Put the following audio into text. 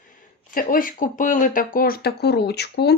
Це ось купили також таку ручку.